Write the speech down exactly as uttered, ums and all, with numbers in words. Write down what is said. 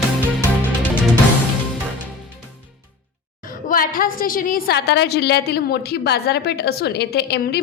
वाठार स्टेशन ही सातारा जिल्ह्यातील मोठी बाजारपेठ असून येथे एम डी.